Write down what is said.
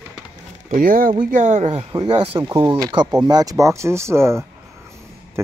But yeah, we got some cool, a couple matchboxes. The